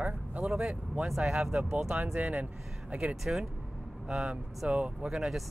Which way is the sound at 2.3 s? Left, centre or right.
Right.